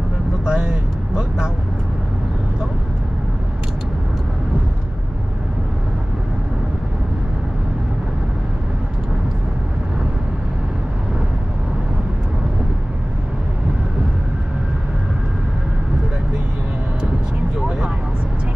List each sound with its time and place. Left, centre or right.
0.5 s vehicle: centre
17.6 s vehicle: centre